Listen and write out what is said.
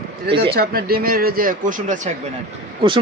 এটা হচ্ছে আপনার ডিমের যে কুসুমটা ছাঁকবেন আর কি। কুসুম।